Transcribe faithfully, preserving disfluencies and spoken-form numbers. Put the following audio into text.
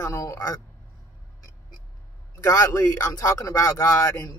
I, godly, I'm talking about God and